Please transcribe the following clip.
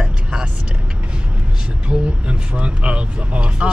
Fantastic. I said pull in front of the office.